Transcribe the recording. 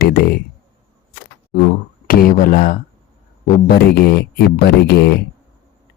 ಇದು ಕೇವಲ ಒಬ್ಬರಿಗೆ ಇಬ್ಬರಿಗೆ.